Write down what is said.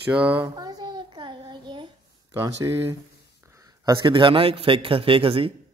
अच्छा। कहाँ से लेकर आए हो ये? कहाँ से? हंस के दिखाना एक फेक फेक हंसी।